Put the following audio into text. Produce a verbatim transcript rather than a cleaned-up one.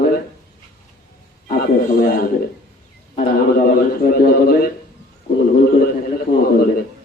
আপনারা সবাই আসবেন আর আমার বাবার সবাই দোয়া করবেন, কোনো ভুল করে থাকলে ক্ষমা করবেন।